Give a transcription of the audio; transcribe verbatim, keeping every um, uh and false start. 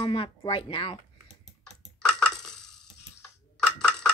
Up right now.